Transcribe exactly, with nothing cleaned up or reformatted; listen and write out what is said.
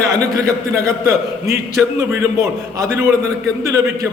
അനുഗ്രഹത്തിനകത്ത് നീ ചെന്ന് വീഴുമ്പോൾ അതിലൂടെ നിനക്ക് എന്ത് ലഭിക്കും?